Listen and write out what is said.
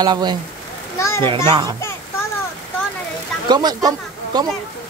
La fue. No, de verdad, es que todo necesitamos. ¿Cómo?